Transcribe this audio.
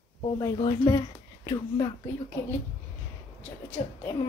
Oh my God, मैं room में आ गई अकेली। चलो चलते हैं।